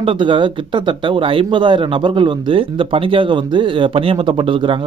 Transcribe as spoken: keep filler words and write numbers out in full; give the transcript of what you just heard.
பண்றதுக்காக கிட்டத்தட்ட ஒரு ஐம்பதாயிரம் நபர்கள் வந்து இந்த பணிக்காக வந்து பணியமர்த்தப்பட்டிருக்கிறாங்க.